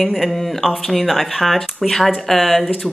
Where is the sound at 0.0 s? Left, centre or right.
Centre.